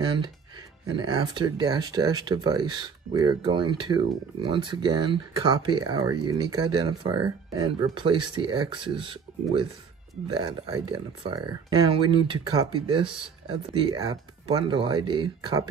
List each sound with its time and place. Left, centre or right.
0.0 s a sound: right
0.9 s speech: centre
11.2 s speech: centre